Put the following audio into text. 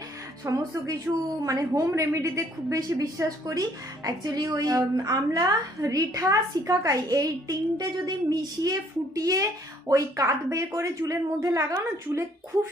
সমস্ত কিছু মানে হোম রেমেডিতে খুব বেশি বিশ্বাস করি। অ্যাকচুয়ালি ওই আমলা, রিঠা, শিকাকাই এই তিনটে যদি মিশিয়ে ফুটিয়ে ওই কাত বের করে চুলের মধ্যে লাগাও না, চুলে খুব